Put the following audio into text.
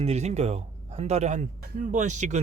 일이 생겨요. 한 달에 한 번씩은.